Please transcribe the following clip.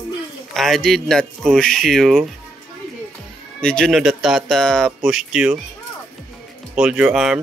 I did not push you. Did you know that Tata pushed you? Pulled your arm?